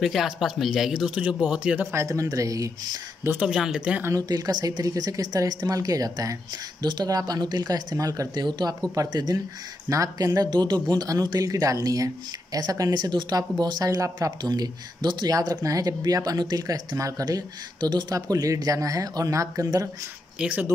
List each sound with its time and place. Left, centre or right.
0.0 s speech: centre
1.9 s speech: right
3.3 s speech: centre
4.3 s speech: right
6.8 s speech: right
8.5 s speech: right
8.9 s speech: right
15.6 s speech: right
18.1 s speech: right
20.3 s speech: centre